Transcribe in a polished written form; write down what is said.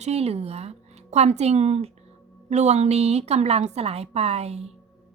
ช่วยเหลือ ความจริง ลวงนี้กำลังสลายไป